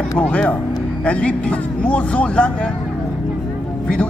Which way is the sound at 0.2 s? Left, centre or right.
Left.